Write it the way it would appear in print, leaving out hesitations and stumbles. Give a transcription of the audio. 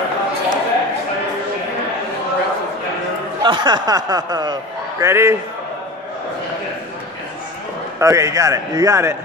Ready? Okay, you got it. You got it.